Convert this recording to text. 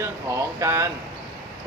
รื่องของการ